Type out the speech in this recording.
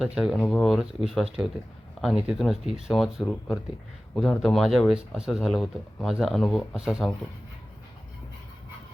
स्वतःच्या अनुभवावरच विश्वास ठेवते आणि तिथूनच ती संवाद सुरू करते. उदाहरणार्थ, माझ्या वेळेस असं झालं होतं, माझा अनुभव असा सांगतो.